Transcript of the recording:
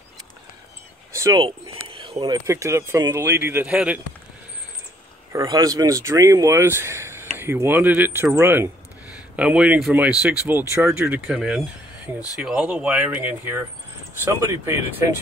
So, when I picked it up from the lady that had it, her husband's dream was he wanted it to run. I'm waiting for my 6-volt charger to come in. You can see all the wiring in here. Somebody paid attention.